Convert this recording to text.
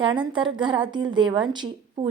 त्यानंतर घरातील देवांची पूजा.